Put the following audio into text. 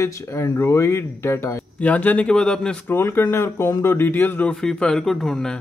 Android data. यहाँ जाने के बाद आपने स्क्रॉल करना है और com.dts.freefire को ढूंढना है।